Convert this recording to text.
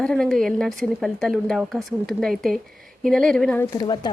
సాధారణంగా ఏలినాటి శని ఫలితాలు ఉండే అవకాశం ఉంటుంది. అయితే ఈ నెల 24 తర్వాత.